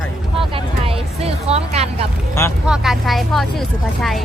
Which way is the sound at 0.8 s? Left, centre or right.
Centre.